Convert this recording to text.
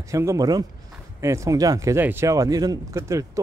현금 흐름, 통장, 계좌 이체하고 이런 것들도.